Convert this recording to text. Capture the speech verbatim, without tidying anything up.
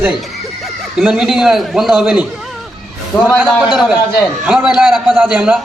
যাই, তোমার মিটিং বন্ধ হবে নি। তোমার ভাই করতে হবে। আমার ভাই লাগাই রাখবা আছে আমরা।